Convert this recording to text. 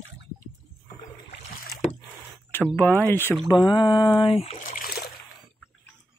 สบายสบาย